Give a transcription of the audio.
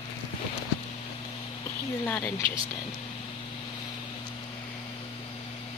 He's not interested.